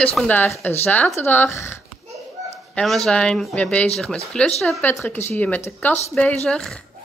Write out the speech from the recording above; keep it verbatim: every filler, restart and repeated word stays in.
Het is vandaag zaterdag en we zijn weer bezig met klussen. Patrick is hier met de kast bezig.